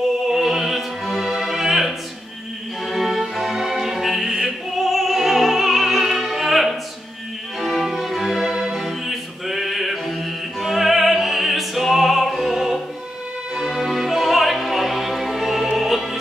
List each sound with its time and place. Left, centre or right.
0.3 s opera: centre
2.9 s music: centre
4.5 s opera: centre
7.8 s music: centre
10.6 s opera: centre
13.6 s music: centre